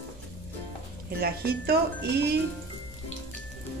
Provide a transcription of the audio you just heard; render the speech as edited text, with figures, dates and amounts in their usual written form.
El ajito y